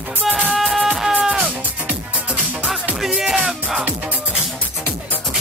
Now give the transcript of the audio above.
Охуенно!